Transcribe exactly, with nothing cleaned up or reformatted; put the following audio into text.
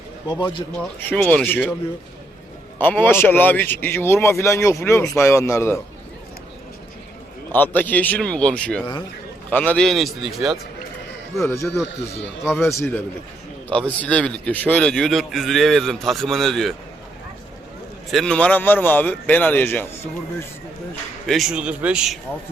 Babacık ma Şu mu konuşuyor? Çalıyor. Ama maşallah abi hiç, hiç vurma falan yok biliyor musun hayvanlarda? Alttaki yeşil mi konuşuyor? Aha. Kanarya ne istedik fiyat? Böylece dört yüz lira. Kafesiyle birlikte. Kafesiyle birlikte şöyle diyor, dört yüz liraya veririm takımını diyor. Senin numaran var mı abi? Ben arayacağım. sıfır beş yüz kırk beş beş yüz kırk beş.